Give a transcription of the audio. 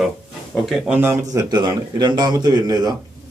Okay, ഒന്നാമത്തെ set അതാണ്. രണ്ടാമത്തെ വരുന്നത് ഇതാ.